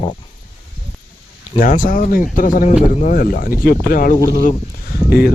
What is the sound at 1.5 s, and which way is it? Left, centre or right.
Speech, left.